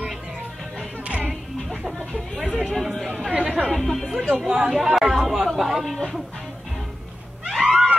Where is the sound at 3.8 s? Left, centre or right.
Centre.